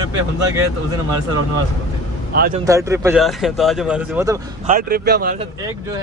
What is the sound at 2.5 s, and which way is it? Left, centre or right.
Speech, centre.